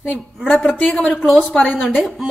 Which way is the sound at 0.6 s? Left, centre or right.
Left.